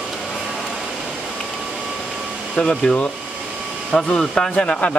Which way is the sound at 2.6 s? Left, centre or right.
Centre.